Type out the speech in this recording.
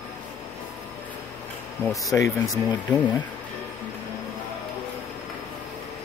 More savings, more doing.